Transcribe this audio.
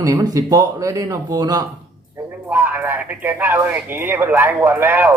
นี่มันสิโปะเลยเด้เนาะปูเนาะ ถึงว่าอะไรพิจารณาเบิ่งให้ดีมันหลายงวดแล้ว